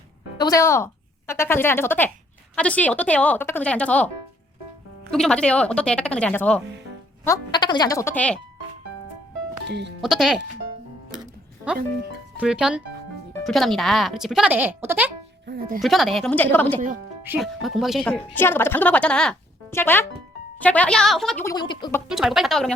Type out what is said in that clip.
여보세요. 딱딱한 의자에 앉아서 어떻대? 아저씨 어떻대요? 딱딱한 의자에 앉아서. 여기 좀 봐주세요. 어떻대? 딱딱한 의자에 앉아서. 어? 딱딱한 의자에 앉아서 어떻대? 어떻대? 어? 불편합니다. 그렇지. 불편하대. 어떻대? 불편하대. 그럼 문제 읽어봐, 문제. 쉬. 아, 공부하기 싫으니까 쉬하는 거 맞아. 방금 하고 왔잖아. 쉬할 거야? 쉬할 거야? 야, 형아, 요거 요거 이렇게 막 뚫지 말고 빨리 갔다 와 그러면.